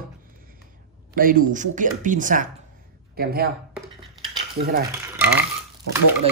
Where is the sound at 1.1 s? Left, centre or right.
Right.